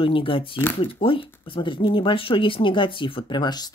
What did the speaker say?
Негатив. Ой, посмотрите, не небольшой есть негатив. Вот прям аж.